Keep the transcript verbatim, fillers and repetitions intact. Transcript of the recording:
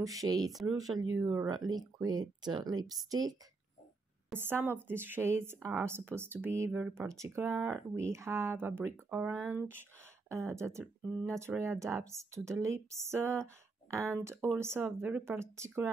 Shades Rouge Allure liquid lipstick. Some of these shades are supposed to be very particular. We have a brick orange uh, that naturally adapts to the lips, uh, and also a very particular.